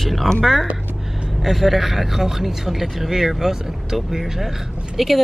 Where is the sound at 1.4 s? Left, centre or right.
Centre.